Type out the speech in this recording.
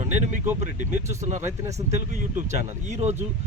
నేను మీ గోపిరెడ్డి, మీరు చూస్తున్న రైతు నేస్తం తెలుగు యూట్యూబ్ ఛానల్. ఈ రోజు